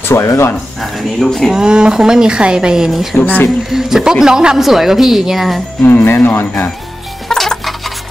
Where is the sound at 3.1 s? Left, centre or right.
Left.